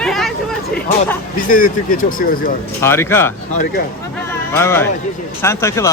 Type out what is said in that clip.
Aa, biz de Türkiye çok seviyoruz diyorlar. Harika. Harika. Bay bay. Sen takıl.